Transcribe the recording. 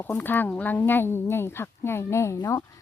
ค่อนข้างหลังใหญ่ใหญ่คักใหญ่แน่เนาะ.